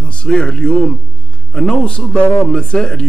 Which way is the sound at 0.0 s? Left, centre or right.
Left.